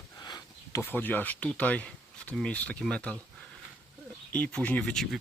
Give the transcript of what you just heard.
To wchodzi aż tutaj, w tym miejscu taki metal. I później.